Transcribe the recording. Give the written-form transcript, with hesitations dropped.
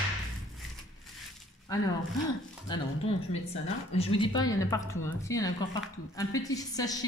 Alors, donc je mets ça là. Je vous dis pas, il y en a partout. Hein. Si, il y en a encore partout. Un petit sachet.